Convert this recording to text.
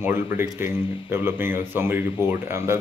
Model predicting, developing a summary report, and